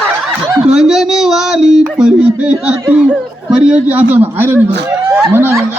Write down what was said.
रंगने वाली परी है या तू, परियों की आशा में आयरन मना।